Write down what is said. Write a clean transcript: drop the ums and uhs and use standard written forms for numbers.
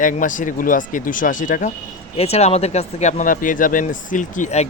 1 মাসেরগুলো আজকে 280 টাকা। এছাড়া আমাদের কাছ থেকে আপনারা পেয়ে যাবেন সিল্কি 1।